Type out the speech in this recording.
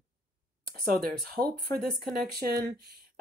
So there's hope for this connection.